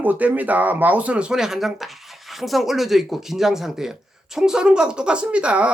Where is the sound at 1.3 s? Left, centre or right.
Centre.